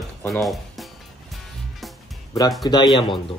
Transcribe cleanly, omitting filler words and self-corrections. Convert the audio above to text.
このブラックダイヤモンド。